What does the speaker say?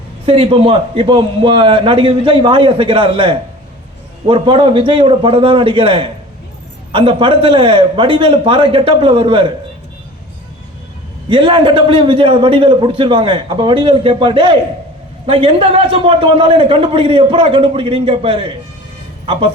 சரி, இப்போ நடிகர் விஜய் வாய் அசைக்கிறார்ல, ஒரு படம் விஜயோட படம் தான் நடிக்கிறேன். அந்த படத்துல வடிவேலு பல கெட்டப்ல வருவார். எல்லா கெட்டப்லயும் விஜய் வடிவேலு பிடிச்சிருவாங்க. அப்ப வடிவேலு கேட்பாரு, டேய் நான் எந்த வேஷம் போட்டு வந்தாலும் என்ன கண்டுபிடிக்கிறீங்க, எப்படா கண்டுபிடிக்கிறீங்க கேட்பாரு. அப்ப.